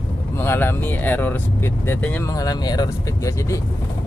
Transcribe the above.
Mengalami error speed, datanya mengalami error speed guys. Jadi